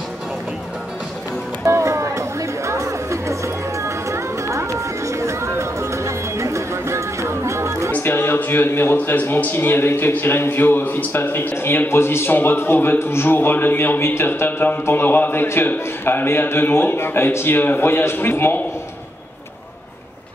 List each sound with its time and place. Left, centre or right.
1.7 s chatter: right
7.9 s a man's voice: left